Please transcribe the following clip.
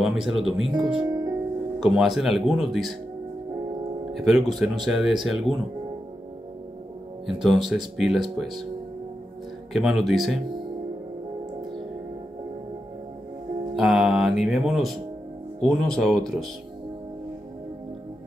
Va a misa los domingos, como hacen algunos, dice. Espero que usted no sea de ese alguno. Entonces, pilas pues. ¿Qué más nos dice? Animémonos unos a otros.